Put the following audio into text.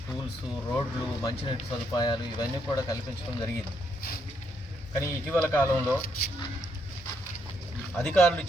Schools, రోడ్లు, మంచినీటి సదుపాయాలు ఇవన్నీ కూడా కల్పించడం జరిగింది. కానీ ఇటీవల కాలంలో అధికారులు